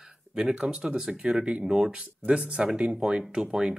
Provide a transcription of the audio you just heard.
When it comes to the security notes, this 17.2.